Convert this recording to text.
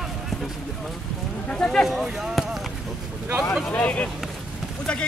Wo sind die anderen?